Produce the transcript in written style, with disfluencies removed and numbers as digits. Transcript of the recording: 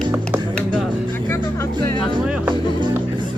감사합니다. 아까도 봤어요. 아, 정말요?